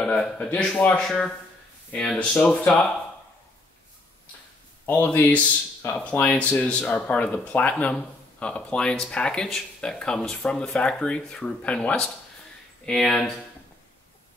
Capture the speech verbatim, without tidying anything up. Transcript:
Got a, a dishwasher and a stovetop. All of these uh, appliances are part of the Platinum uh, appliance package that comes from the factory through PennWest. And